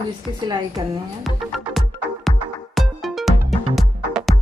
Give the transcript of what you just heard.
इसकी सिलाई करनी है।